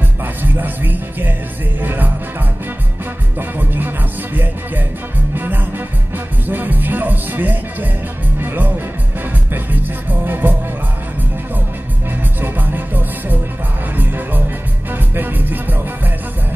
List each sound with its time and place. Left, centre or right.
0.2 s music: right
3.3 s music: right
12.4 s music: right